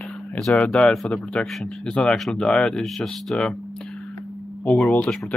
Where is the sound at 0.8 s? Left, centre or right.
Centre.